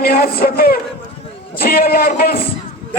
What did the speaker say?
ఆశతో GLR bulls.